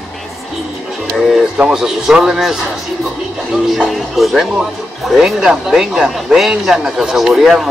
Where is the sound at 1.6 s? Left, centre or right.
Centre.